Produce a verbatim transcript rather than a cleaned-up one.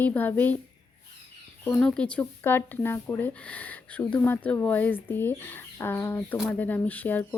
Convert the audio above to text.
এইভাবেই কোনো কিছু কাট না করে শুধুমাত্র ভয়েস দিয়ে তোমাদের আমি শেয়ার।